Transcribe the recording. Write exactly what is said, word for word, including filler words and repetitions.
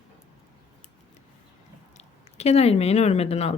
Kenar ilmeğini örmeden aldım.